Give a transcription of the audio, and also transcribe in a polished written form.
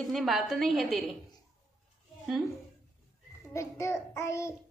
इतने बाल तो नहीं है तेरे।